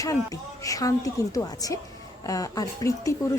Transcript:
শান্তি শান্তি কিন্তু আছে। আর পিতৃপুরুষ।